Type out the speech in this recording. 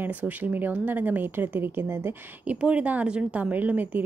Social media ഒന്നടങ്കം ഏറ്റെടുത്തിരിക്കുന്നത്. ഇപ്പോഴിതാ അർജുൻ തമിഴിലും എത്തി.